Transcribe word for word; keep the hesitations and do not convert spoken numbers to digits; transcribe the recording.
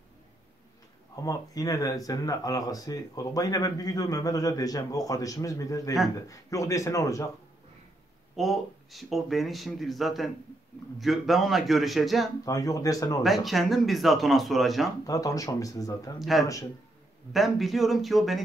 Ama yine de seninle alakası oldu. Bak yine ben bir video Mehmet Hoca diyeceğim. O kardeşimiz midir değil midir? Yok değilse ne olacak? O o beni şimdi zaten ben ona görüşeceğim. Daha yok derse ne olacak? Ben kendim bizzat ona soracağım. Daha tanışmamışsınız zaten. Bir He. tanışın. Ben biliyorum ki o beni